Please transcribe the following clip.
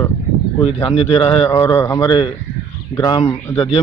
कोई ध्यान नहीं दे रहा है। और हमारे ग्राम ददिया।